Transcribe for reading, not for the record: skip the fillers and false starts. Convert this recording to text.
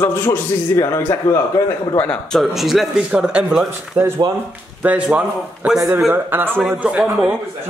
I've just watched the CCTV, I know exactly where they are. Go in that cupboard right now. So she's left these kind of envelopes. There's one. There's one. Okay, there we go. And I saw her drop one more.